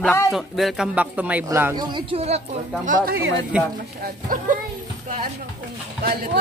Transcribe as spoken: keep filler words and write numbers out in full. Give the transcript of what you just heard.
Back to, welcome back to my vlog. Yung itsura ko. Welcome back to my vlog. Masyado. Paano kung balit.